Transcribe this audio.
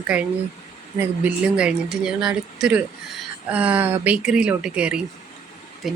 കഴിഞ്ഞ് പിന്നെ ബില്ലും കഴിഞ്ഞിട്ട് ഞങ്ങൾ അടുത്തൊരു ബേക്കറിയിലോട്ട് കയറി. പിന്നെ.